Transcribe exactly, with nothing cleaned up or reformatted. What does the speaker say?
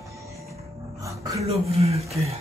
아, 클로브를 이렇게.